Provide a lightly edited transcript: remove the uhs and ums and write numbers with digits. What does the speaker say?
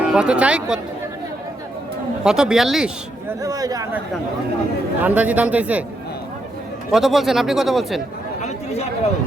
কত চাই? কত? 42 আন্দাজি দাম চাইছে। কত বলছেন আপনি? কত বলছেন?